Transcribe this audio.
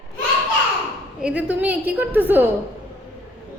এই যে তুমি কি করতেছো?